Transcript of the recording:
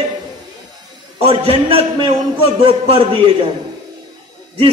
और जन्नत में उनको दो पर दिए जाएंगे।